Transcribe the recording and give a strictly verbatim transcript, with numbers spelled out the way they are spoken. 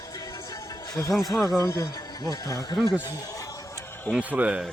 세상 살아가는 게 뭐 다 그런 거지. 공수래.